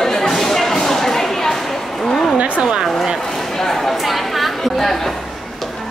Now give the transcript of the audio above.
นักสว่างเลยอะ